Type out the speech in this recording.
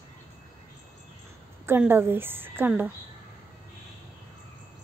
കണ്ടോ ഗൈസ്, കണ്ടോ?